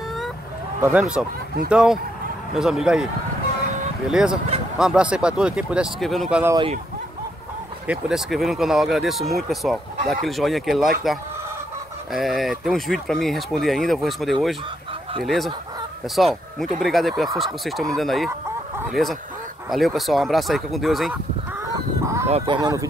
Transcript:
Tá vendo, pessoal? Então, meus amigos aí, beleza? Um abraço aí pra todos. Quem puder se inscrever no canal aí. Quem puder se inscrever no canal, agradeço muito, pessoal. Dá aquele joinha, aquele like, tá? Tem uns vídeos pra mim responder ainda, eu vou responder hoje, beleza? Pessoal, muito obrigado aí pela força que vocês estão me dando aí, beleza? Valeu, pessoal, um abraço aí, fica com Deus, hein? Ó, terminando o vídeo.